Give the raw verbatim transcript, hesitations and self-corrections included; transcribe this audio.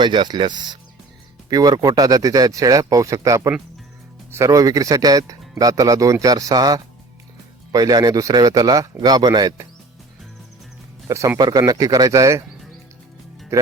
पाहिजे असल्यास. प्युअर कोटा जातीच्या आहेत शेळ्या, पाहू शकता आपण. सर्व विक्रीसाठी आहेत. दाताला दोन, चार, सहा, पहिल्या आणि दुसऱ्या वेताला गाभण आहेत. तर संपर्क नक्की करायचा आहे.